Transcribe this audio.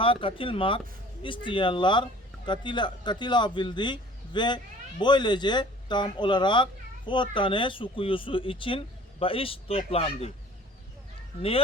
Katılmak isteyenler katılabildi ve böylece tam olarak 4 tane su kuyusu için bağış toplandı.